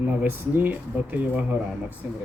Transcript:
Навесні Батиєва гора. Максим.